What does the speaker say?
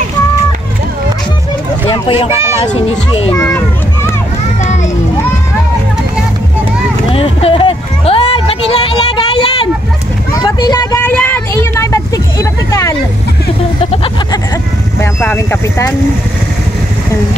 Yan po yung kaklase ni Shane. Hoy, pati lagayan! Pati lagayan! Eh, yun ay ibatikal. Ayan pa aming kapitan.